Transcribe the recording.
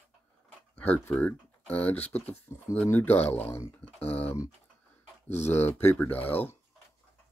Hartford. I just put the new dial on. This is a paper dial.